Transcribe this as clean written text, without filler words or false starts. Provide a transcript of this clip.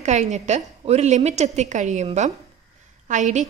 കഴിഞ്ഞിട്ട് ഒരു limit എത്തിക്കഴിയുമ്പം ID.